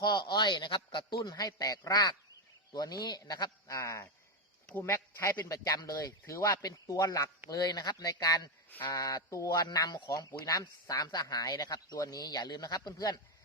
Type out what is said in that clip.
ข้ออ้อยนะครับ กระตุ้นให้แตกราก ตัวนี้นะครับ ครูแม็กใช้เป็นประจำเลย ถือว่าเป็นตัวหลักเลยนะครับ ในการ ตัวนำของปุ๋ยน้ำสามสหายนะครับ ตัวนี้อย่าลืมนะครับเพื่อนๆ